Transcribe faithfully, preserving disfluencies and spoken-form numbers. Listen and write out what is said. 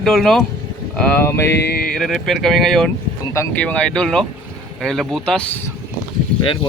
Idol, no? Ah, may re-repair kami ngayon itong tangke, mga idol, no? Kay labutas. Ayan.